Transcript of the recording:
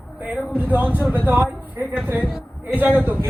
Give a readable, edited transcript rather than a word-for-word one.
তো এরকম যদি অঞ্চল ভেদে হয়, সেক্ষেত্রে এই জায়গায় তো।